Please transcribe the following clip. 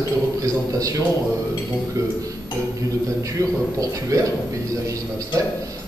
Cette représentation d'une peinture portuaire en paysagisme abstrait.